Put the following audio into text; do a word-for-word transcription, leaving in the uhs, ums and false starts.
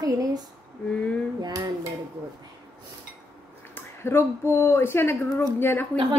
Kinis. Mm. Yan, very good. Robe po, siya nagro-robe niyan. Ako hindi. Ako.